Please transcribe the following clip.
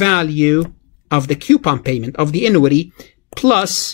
Value of the coupon payment of the annuity plus